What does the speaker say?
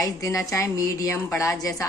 Size देना चाहें, medium बड़ा जैसा।